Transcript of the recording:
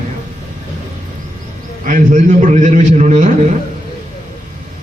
ఆయన చదివినప్పుడు రిజర్వేషన్ ఉండదా?